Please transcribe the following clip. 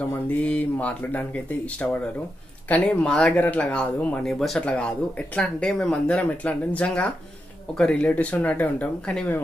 కొంతమంది మాట్లాడడానికి అయితే ఇష్టపడరు. కానీ మా దగ్గర అట్లా కాదు, మా నేబర్స్ అట్లా కాదు. ఎట్లా అంటే మేము అందరం ఎట్లా అంటే నిజంగా ఒక రిలేటివ్స్ ఉన్నట్టే ఉంటాం. కానీ మేము.